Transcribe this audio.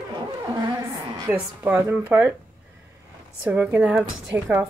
This bottom part. So we're going to have to take off